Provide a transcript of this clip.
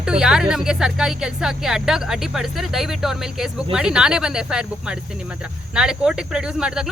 ಯಾರು ನಮಗೆ ಸರ್ಕಾರಿ ಕೆಲಸಕ್ಕೆ ಅಡ್ಡಿಪಡಿಸ್ತಾರೆ, ದಯವಿಟ್ಟು ಅವ್ರ ಮೇಲೆ ಕೇಸ್ ಬುಕ್ ಮಾಡಿ. ನಾನೇ ಬಂದು FIR book ಮಾಡಿಸ್ತೀನಿ ನಿಮ್ಮ ಹತ್ರ. ನಾಳೆ ಕೋರ್ಟಿಗೆ ಪ್ರೊಡ್ಯೂಸ್ ಮಾಡಿದಾಗಲೂ.